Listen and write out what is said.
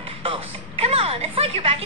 Come on, it's like you're back.